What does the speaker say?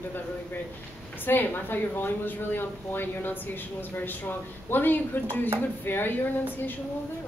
Did that really great. Same, I thought your volume was really on point, your enunciation was very strong. One thing you could do is you could vary your enunciation a little bit.